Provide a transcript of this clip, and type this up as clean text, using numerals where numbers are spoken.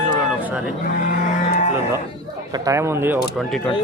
చూడండి ఒకసారి ఎట్లుందో. ఒక టైం ఉంది, ఒక 20.